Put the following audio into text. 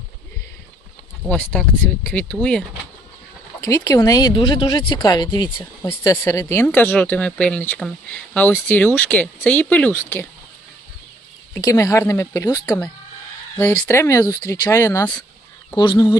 Ось так квітує. Квітки у неї дуже-дуже цікаві. Дивіться, ось це серединка з жовтими пильничками, а ось ці рюшки – це її пелюстки. Такими гарними пелюстками лагерстремія зустрічає нас кожного.